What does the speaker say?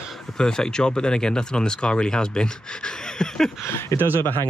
A perfect job, but then again, nothing on this car really has been. It does overhang.